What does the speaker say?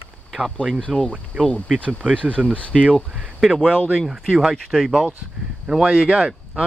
Couplings and all the bits and pieces and the steel, bit of welding, a few HD bolts, and away you go.